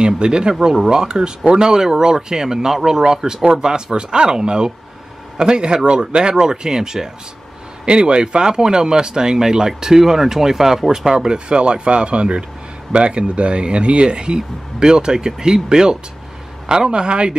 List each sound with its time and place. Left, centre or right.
0.0 s speech: right
7.8 s speech: right; by 11.2 s centre
11.2 s speech: right